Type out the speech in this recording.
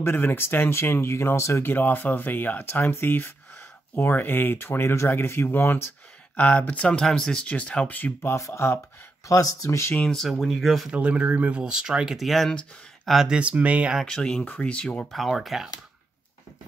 Bit of an extension. You can also get off of a Time Thief or a Tornado Dragon if you want. But sometimes this just helps you buff up. Plus, it's a machine, so when you go for the limited removal strike at the end, this may actually increase your power cap.